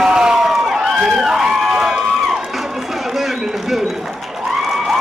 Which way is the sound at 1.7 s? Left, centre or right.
Centre.